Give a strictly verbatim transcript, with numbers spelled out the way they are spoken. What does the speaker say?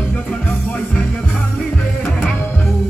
You turn the voice and you call me name.